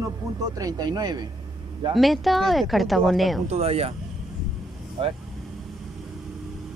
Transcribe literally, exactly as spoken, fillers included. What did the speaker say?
uno punto treinta y nueve. ¿Ya? Método de Este punto hasta el cartaboneo. punto de allá. A ver.